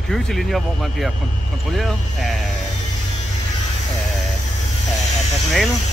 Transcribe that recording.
Security-linjer, hvor man bliver kontrolleret af personalet.